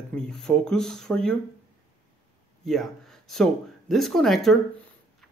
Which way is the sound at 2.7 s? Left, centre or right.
Centre.